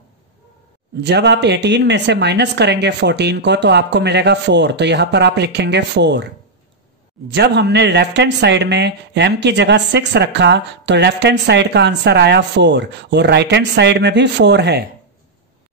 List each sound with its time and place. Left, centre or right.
1.0 s speech: right
7.3 s speech: right